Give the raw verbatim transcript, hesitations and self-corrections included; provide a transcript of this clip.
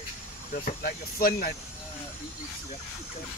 The, like a fern like. Uh,